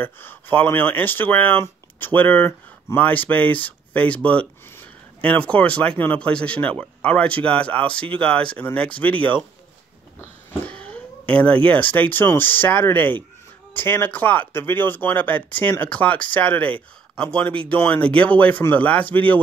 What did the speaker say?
Follow me on Instagram, Twitter, MySpace, Facebook, and of course, like me on the PlayStation Network. All right, you guys, I'll see you guys in the next video. And yeah, stay tuned. Saturday, 10 o'clock. The video is going up at 10 o'clock Saturday. I'm going to be doing the giveaway from the last video.